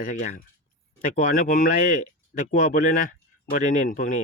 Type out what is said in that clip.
สักอย่าง แต่ก่อนนะผมไล่ตะกั่วหมดเลยนะบ่ได้เน้นพวกนี้